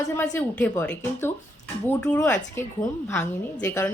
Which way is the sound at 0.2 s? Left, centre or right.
Centre.